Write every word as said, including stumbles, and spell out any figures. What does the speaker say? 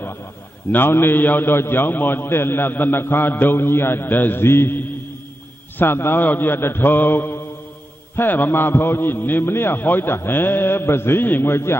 နောက်နေ့ရောက်တော့ ကျောင်းပေါ်တက်လာ သနခါဒုံကြီးကတစည်း ဆတ်သားရောက်ကြီးကတထုံ ဟဲ့ ဗမာဘုန်းကြီး နေမနေ့ကဟောတာ ဟဲ့ ပစင်းရင်ငွေကြ။